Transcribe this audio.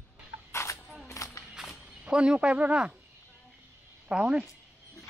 Phone ni pai bro na. Pau ni.